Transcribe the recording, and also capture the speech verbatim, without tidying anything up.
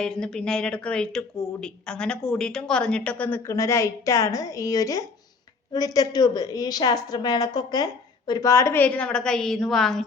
പിന്നെ അതിനിടയ്ക്ക് റേറ്റ് കൂടി. അങ്ങനെ കൂടിയിട്ടും കുറഞ്ഞിട്ടൊക്കെ നിൽക്കുന്ന ഒരു ഐറ്റമാണ് ഈ ഒരു ഗ്ലിറ്റർ ട്യൂബ്. ഈ ശാസ്ത്രമേളക്കൊക്കെ ഒരുപാട് പേര് നമ്മുടെ കയ്യിൽ നിന്ന് വാങ്ങി.